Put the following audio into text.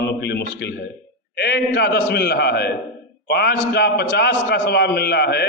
के लिए मुश्किल है। एक का 10 मिल रहा है, 5 का 50 का सवाब मिल रहा है।